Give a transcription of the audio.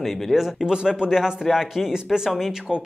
Beleza? E você vai poder rastrear aqui especialmente qualquer